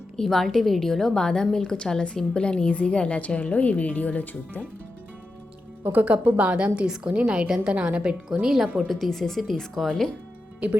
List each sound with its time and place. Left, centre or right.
0.2 s a woman's voice: centre; by 4.6 s left
5.8 s a woman's voice: right
6.7 s a woman's voice: centre
8.4 s a woman's voice: centre